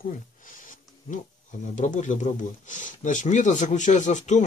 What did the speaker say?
Ну, ладно, обработали, обработали. Значит, метод заключается в том,